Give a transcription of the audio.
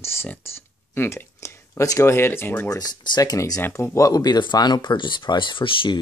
Cents. Okay, let's go ahead and work this second example. What will be the final purchase price for shoes?